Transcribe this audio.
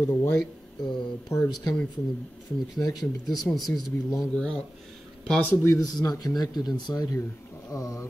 The white part is coming from the connection, but this one seems to be longer out. Possibly this is not connected inside here.